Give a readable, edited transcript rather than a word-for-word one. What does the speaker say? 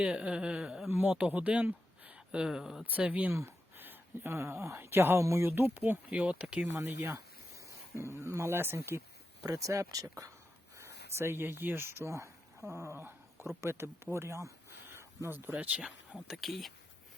Мотогодин. Це він тягав мою дупу, і от такий в мене є малесенький прицепчик. Це я їжджу кропити бур'ян. У нас, до речі, отакий.